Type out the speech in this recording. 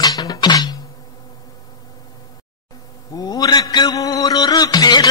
ஊருக்கு ஊரொரு பேரு.